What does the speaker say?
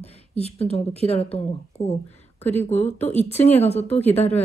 20분 정도 기다렸던 것 같고, 그리고 또 2층에 가서 또 기다려야